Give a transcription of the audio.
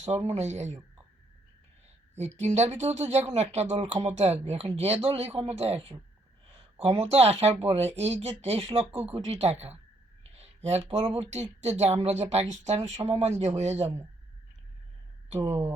চরমোনাই আইয়ুক, এই তিনটার ভিতরে তো যে কোনো একটা দল ক্ষমতায় আসবে। এখন যে দলই ক্ষমতায় আসুক, ক্ষমতায় আসার পরে এই যে 23 লক্ষ কোটি টাকা, এর পরবর্তীতে যে আমরা যে পাকিস্তানের সমমান যে হয়ে যাব, তো।